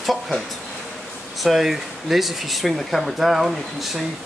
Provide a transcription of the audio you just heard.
Topcoat. So Liz, if you swing the camera down, you can see